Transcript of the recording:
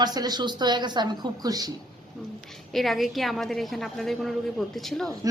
আমার ছেলে সুস্থ হয়ে গেছে, আমি খুব খুশি। এর আগে কি আমাদের এখানে আপনাদের কোনো রোগী ভর্তি ছিল?